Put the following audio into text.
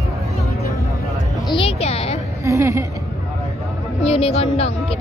ये क्या है? Unicorn donkey.